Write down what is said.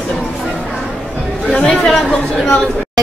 למה אי אפשר לעבור את הדבר הזה?